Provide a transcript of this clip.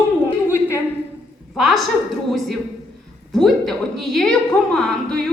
Тому ваших друзів, будьте однією командою.